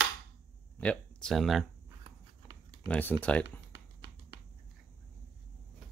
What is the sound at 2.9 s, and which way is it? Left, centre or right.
Speech, centre.